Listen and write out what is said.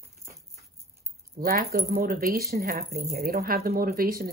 Lack of motivation happening here. They don't have the motivation to